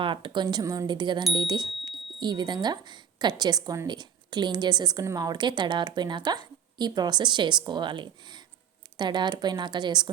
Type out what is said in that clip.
Part కొంచెం ఉండిద్ది కదండి, ఇది ఈ విధంగా కట్ చేసుకోండి. క్లీన్ చేసేసుకుని మామిడికాయ తడారిపోయినాక ఈ ప్రాసెస్ చేసుకోవాలి. తడారిపోయినాక చేసుకుంటే.